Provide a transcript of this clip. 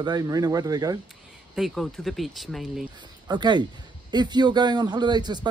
Marina, where do they go? They go to the beach mainly. Okay, if you're going on holiday to